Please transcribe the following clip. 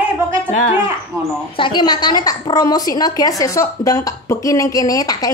Pokoke cedak ngono. Saiki makane tak promosikno, guys, sesuk ndang tak beki ning kene, tak kei.